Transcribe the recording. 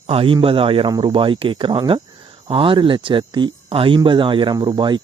50,000 ரூபாய் கேட்குறாங்க. 6,50,000 ரூபாய்.